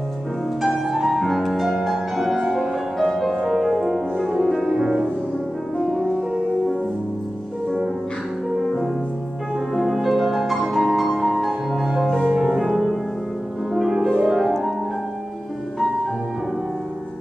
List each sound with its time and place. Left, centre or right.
0.6 s music: centre
8.6 s music: centre
10.7 s music: centre
11.0 s music: centre
12.3 s music: centre